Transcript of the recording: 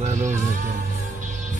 Alosa.